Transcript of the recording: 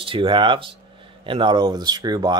Two halves and not over the screw body.